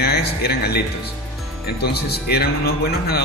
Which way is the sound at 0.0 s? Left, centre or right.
Left.